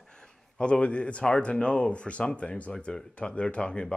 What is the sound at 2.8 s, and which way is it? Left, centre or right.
Speech, centre.